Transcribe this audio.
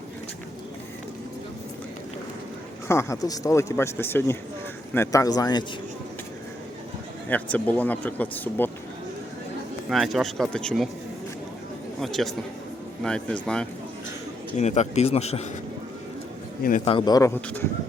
Ха, а тут столики, бачите, сьогодні не так зайняті, як це було, наприклад, в суботу. Навіть важко сказати чому. Ну, чесно, навіть не знаю. І не так пізно ще. І не так дорого тут.